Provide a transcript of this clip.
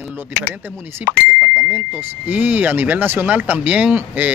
En los diferentes municipios, departamentos y a nivel nacional también.